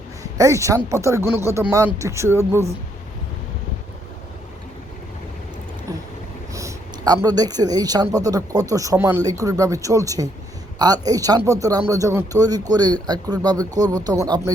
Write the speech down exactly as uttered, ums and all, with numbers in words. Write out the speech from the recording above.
এই শান পাথরের গুণগত মান টেকসই। আমরা দেখছেন এই শানপাথরটা কত সমান একুরেটভাবে চলছে। আর এই শানপাথর আমরা যখন তৈরি করে অ্যাকুরেটভাবে করব, তখন আপনি।